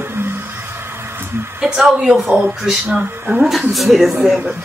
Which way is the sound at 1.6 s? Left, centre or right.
Centre.